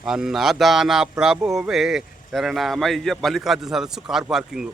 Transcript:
అన్నదాన ప్రభువే శరణమయ్య. మల్లికార్జున సరస్సు కార్ పార్కింగ్.